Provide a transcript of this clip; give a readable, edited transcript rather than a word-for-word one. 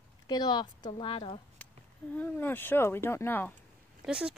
Get off the ladder. I'm not sure. We don't know. This is.